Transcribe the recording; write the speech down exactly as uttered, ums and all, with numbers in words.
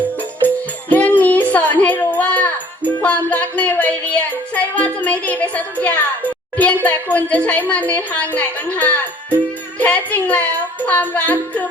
เรื่องนี้สอนให้รู้ว่า ความรักในวัยเรียน ใช่ว่าจะไม่ดีไปซะทุกอย่าง เพียงแต่คุณจะใช้มันในทางไหนต่างหาก แท้จริงแล้วความรักคือ